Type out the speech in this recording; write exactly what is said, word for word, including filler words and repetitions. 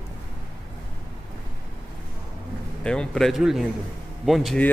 É um prédio lindo. Bom dia.